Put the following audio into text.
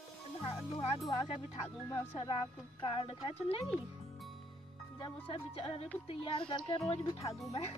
नुहा धुआ के बिठा दूँ मैं उसे, राख काट के चलेगी। जब उसे बेचारे को तैयार करके रोज बिठा दूँ मैं।